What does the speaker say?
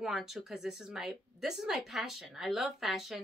Want to, because this is my passion. I love fashion.